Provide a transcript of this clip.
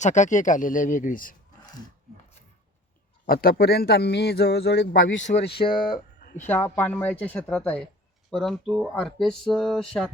चकाकी एक आलेली आहे वेगळीच. आतापर्यंत आम्ही जवळजवळ एक 22 वर्ष ह्या पानमळ्याच्या क्षेत्रात आहे, परंतु RPS.